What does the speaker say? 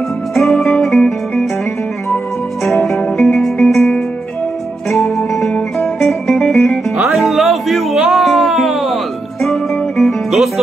I love you all. दोस्तों।